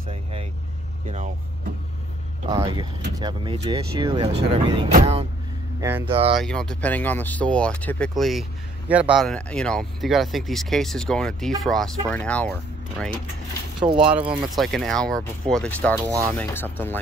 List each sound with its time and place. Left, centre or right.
0.1 s speech: right
2.4 s speech: centre
5.8 s speech: centre
6.3 s speech: centre
13.8 s speech: centre
14.5 s speech: centre